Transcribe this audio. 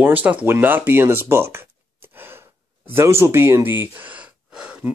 War and stuff would not be in this book. Those will be in the